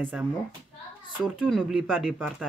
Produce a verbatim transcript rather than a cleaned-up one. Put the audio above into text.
Amours. Surtout, n'oublie pas de partager.